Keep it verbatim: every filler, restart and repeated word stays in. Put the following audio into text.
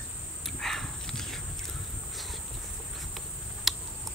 (no speech)